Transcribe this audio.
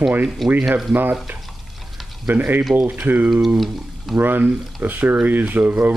Point, we have not been able to run a series of